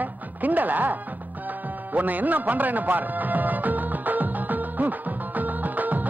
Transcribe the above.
கிண்டல? உன்னை என்ன பண்றேன்னு பாரு.